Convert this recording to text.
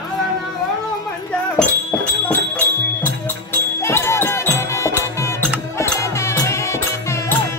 மஞ்சள்.